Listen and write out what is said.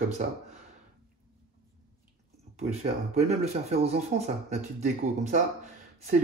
Comme ça. Vous pouvez le faire, vous pouvez même le faire faire aux enfants, ça, la petite déco comme ça. C'est